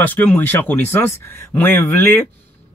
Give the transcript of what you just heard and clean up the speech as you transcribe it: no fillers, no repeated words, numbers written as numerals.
Paske m rich an konesans, mwen vle.